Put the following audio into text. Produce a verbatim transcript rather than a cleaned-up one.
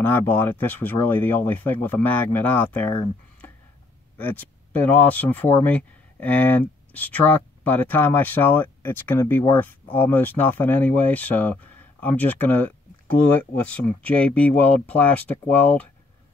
When I bought it, this was really the only thing with a magnet out there, and it's been awesome for me. And this truck, by the time I sell it, it's gonna be worth almost nothing anyway, so I'm just gonna glue it with some J B Weld plastic weld.